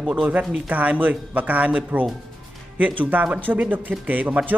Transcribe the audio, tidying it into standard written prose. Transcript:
Bộ đôi Redmi K20 và K20 Pro. Hiện chúng ta vẫn chưa biết được thiết kế của mặt trước.